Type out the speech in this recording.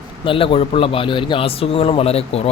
നല്ല കൊഴുപ്പുള്ള പാലുമായിരിക്കും. അസുഖങ്ങളും വളരെ കുറവായിരിക്കും.